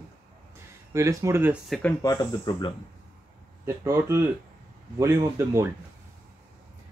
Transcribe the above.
Okay, let's move to the second part of the problem. The total volume of the mold.